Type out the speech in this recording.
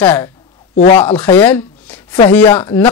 والخيال، فهي.